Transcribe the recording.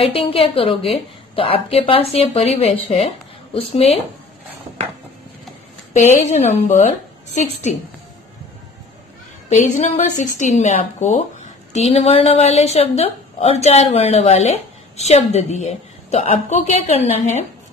Writing क्या करोगे तो आपके पास ये परिवेश है, उसमें पेज नंबर 16 में आपको 3 वर्ण वाले शब्द और 4 वर्ण वाले शब्द दिए। तो आपको क्या करना है?